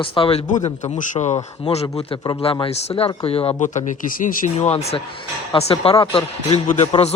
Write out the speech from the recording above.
Ставити будемо, тому що може бути проблема із соляркою або там якісь інші нюанси. А сепаратор, він буде прозорий.